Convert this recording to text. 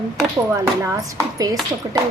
అంతా పోవాలి, లాస్ట్కి పేస్ట్ ఒకటే.